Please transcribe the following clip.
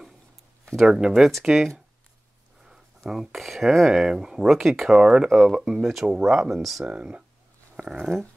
Dirk Nowitzki. Okay, rookie card of Mitchell Robinson. All right.